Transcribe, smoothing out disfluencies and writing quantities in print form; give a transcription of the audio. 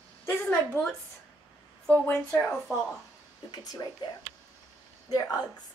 This is my boots for winter or fall. You can see right there. They're Uggs.